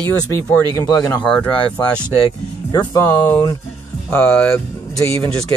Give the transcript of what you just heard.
USB port, you can plug in a hard drive, flash stick, your phone, to even just get